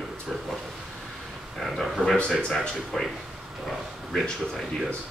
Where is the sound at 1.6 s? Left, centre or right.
Centre.